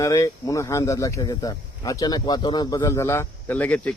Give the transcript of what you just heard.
आहे म्हणून हा अंदाज लक्षात घ्यायचा. अचानक वातावरणात बदल झाला तर लगेच.